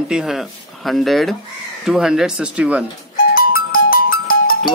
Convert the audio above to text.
261.